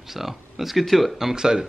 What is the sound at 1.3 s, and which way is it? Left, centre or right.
Speech, centre.